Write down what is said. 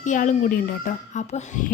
ഇയാളും കൂടി ഉണ്ട് കേട്ടോ. അപ്പോൾ.